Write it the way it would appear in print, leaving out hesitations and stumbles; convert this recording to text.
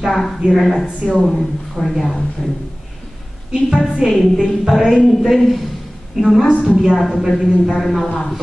Di relazione con gli altri. Il paziente, il parente, non ha studiato per diventare malato.